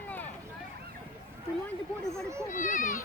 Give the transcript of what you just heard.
Du la inte på dig, var det på? Vad gör du?